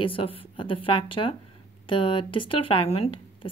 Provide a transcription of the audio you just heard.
Case of the fracture, the distal fragment, the